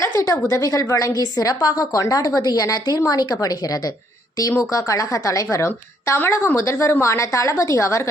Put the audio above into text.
நலத்திட்ட உதவிகள் வழங்கி சிறப்பாக கொண்டாடுவது என தீர்மானிக்கப்படுகிறது. திமுக கழக தலைவரும் தமிழக முதல்வருமான தளபதி அவர்கள்.